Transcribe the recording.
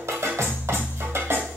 (no speech)